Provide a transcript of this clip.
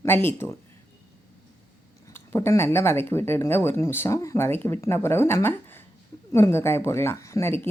மல்லித்தூள் போட்டு நல்லா வதக்கி விட்டுடுங்க. ஒரு நிமிஷம் வதக்கி விட்டின பிறகு நம்ம முருங்கைக்காய் போடலாம். நறுக்கி.